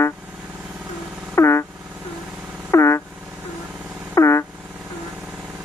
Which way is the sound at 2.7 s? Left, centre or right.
Left.